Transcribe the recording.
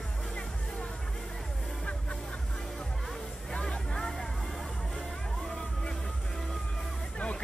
Ну,